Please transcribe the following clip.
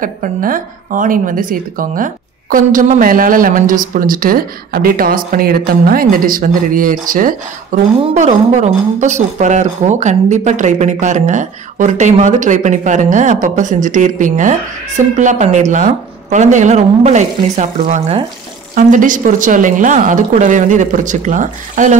Cut பண்ண onion வந்து சேர்த்துக்கோங்க. கொஞ்சமாக மேலால் லெமன் ஜூஸ் புழிஞ்சிட்டு அப்படியே டாஸ் பண்ணி எடுத்தோம்னா இந்த டிஷ் வந்து ரெடி ஆயிடுச்சு. ரொம்ப ரொம்ப ரொம்ப சூப்பராக இருக்கும். கண்டிப்பாக ட்ரை பண்ணி பாருங்கள். ஒரு டைமாவது ட்ரை பண்ணி பாருங்கள். அப்பப்போ செஞ்சுட்டே இருப்பீங்க. சிம்பிளாக பண்ணிடலாம். குழந்தைங்களாம் ரொம்ப லைக் பண்ணி சாப்பிடுவாங்க. அந்த டிஷ் பொரிச்சோம் இல்லைங்களா, அது கூடவே வந்து இதை பொரிச்சுக்கலாம். அதில்.